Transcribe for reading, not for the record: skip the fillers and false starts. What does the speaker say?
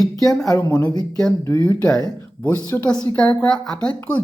বিজ্ঞান আৰু মনোবিজ্ঞান দুয়োটাই বশ্যতা স্বীকাৰ কৰা আটাইতকৈ।